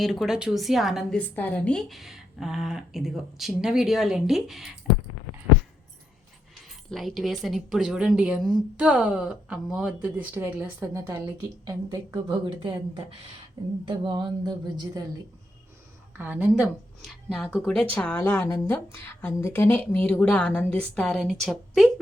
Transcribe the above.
మీరు కూడా చూసి ఆనందిస్తారని. ఇదిగో చిన్న వీడియోలేండి. లైట్ వేసాను. ఇప్పుడు చూడండి ఎంతో అమ్మో వద్దు దిష్టి తగిలేస్తుంది నా తల్లికి. ఎంత ఎక్కువ పొగిడితే అంత ఎంత బాగుందో బుజ్జి తల్లి. ఆనందం, నాకు కూడా చాలా ఆనందం. అందుకనే మీరు కూడా ఆనందిస్తారని చెప్పి.